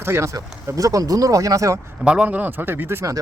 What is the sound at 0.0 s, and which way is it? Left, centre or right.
Speech, right.